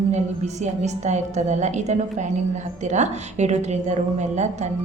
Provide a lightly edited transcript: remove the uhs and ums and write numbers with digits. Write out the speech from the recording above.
ರೂಮಿನಲ್ಲಿ ಬಿಸಿ ಅನ್ನಿಸ್ತಾ ಇರ್ತದಲ್ಲ, ಇದನ್ನು ಫ್ಯಾನಿನ ಹತ್ತಿರ ಇಡೋದ್ರಿಂದ ರೂಮೆಲ್ಲ ತಣ್ಣ.